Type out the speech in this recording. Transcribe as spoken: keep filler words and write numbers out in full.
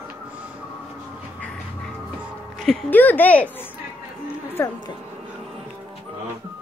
Do this. Something.